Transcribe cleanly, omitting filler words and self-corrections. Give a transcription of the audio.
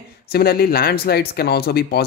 Similarly, landslides can also be